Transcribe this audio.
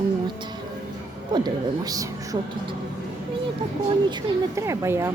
От. Подивимось, що тут. Мені такого нічого й не треба, я.